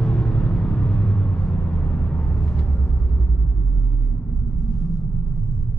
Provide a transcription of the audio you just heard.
(no speech)